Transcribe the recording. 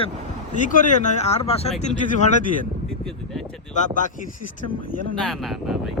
ই করিয়ে না, আর বাসায় 3 কেজি ভাড়া দিয়েন। 3 কেজি, আচ্ছা দিব। বাকি সিস্টেম। না না না ভাই।